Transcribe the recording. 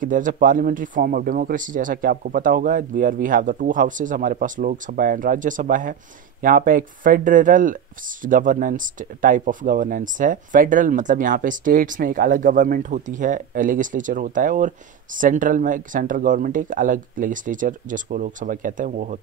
There is a parliamentary form of democracy, जैसा कि आपको पता होगा, where we have the two houses, हमारे पास लोकसभा एंड राज्यसभा है। यहाँ पे एक federal governance type of governance है। फेडरल मतलब यहाँ पे स्टेट्स में एक अलग गवर्नमेंट होती है, लेजिस्लेचर होता है, और सेंट्रल में सेंट्रल गवर्नमेंट एक अलग लेजिस्लेचर जिसको लोकसभा कहते हैं वो होता है।